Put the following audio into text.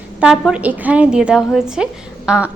তারপর এখানে দিয়ে দেওয়া হয়েছে।